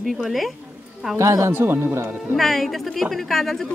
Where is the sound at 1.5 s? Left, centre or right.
Right.